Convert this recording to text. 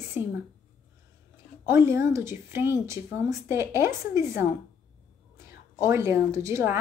Cima. Olhando de frente, vamos ter essa visão. Olhando de